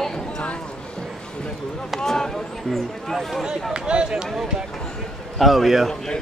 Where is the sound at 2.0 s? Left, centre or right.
Centre.